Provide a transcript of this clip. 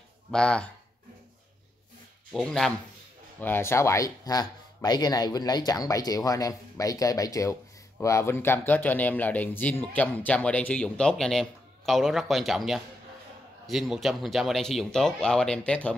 3 4 5 và 6 7 ha. 7 cây này Vinh lấy chẳng 7 triệu thôi anh em, 7 cây 7 triệu. Và Vinh cam kết cho anh em là đèn zin 100% và đang sử dụng tốt nha anh em. Câu đó rất quan trọng nha. Zin 100% và đang sử dụng tốt. Anh em test thoải.